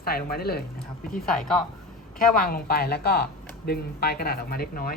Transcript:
ใส่ลงไปได้เลยนะครับ วิธีใส่ก็แค่วางลงไปแล้วก็ดึงปลายกระดาษออกมาเล็กน้อย